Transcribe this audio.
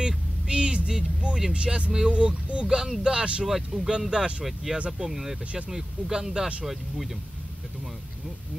Их пиздить будем, сейчас мы его угандашивать, я запомнил это, сейчас мы их угандашивать будем. Я думаю, ну.